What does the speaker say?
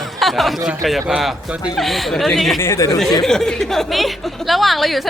นะคลิปกายภาพ ตัวจริงอยู่นี่ ตัวจริงอยู่นี่แต่ดูคลิป นี่ระหว่างเราอยู่ส